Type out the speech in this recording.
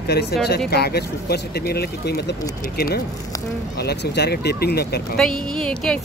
करे से अच्छा कागज ऊपर से टेपिंग रहला कि कोई मतलब के ना अलग से उचार के टेपिंग न कर पाओ। तो ये क्या?